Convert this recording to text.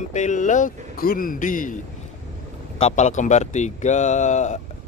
Legundi. Kapal kembar 3.